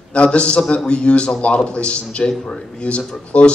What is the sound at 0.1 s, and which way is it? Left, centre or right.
A man's voice, left.